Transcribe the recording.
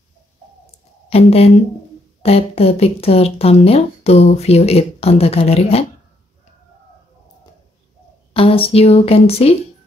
And then tap the picture thumbnail to view it on the gallery app. As you can see,